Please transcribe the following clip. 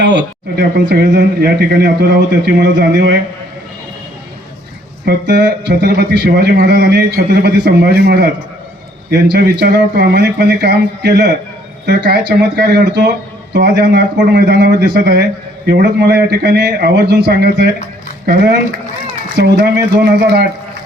आहोत. साठी आपण सगळेजण या ठिकाणी आतुर आहोत, त्याची मला जाणीव आहे. फक्त छत्रपती शिवाजी महाराज आणि छत्रपती संभाजी महाराज यांच्या विचारावर प्रामाणिकपणे काम केलं तर काय चमत्कार घडतो, तो आज या नॉर्थकोट मैदानावर दिसत आहे. एवढंच मला या ठिकाणी आवर्जून सांगायचं आहे, कारण 14 मे 2008.